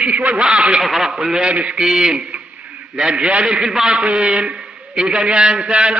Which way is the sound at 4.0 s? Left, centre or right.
Right.